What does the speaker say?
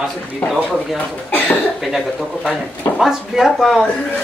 Masuk di toko begini langsung penjaga toko tanya, "Mas, beli apa?"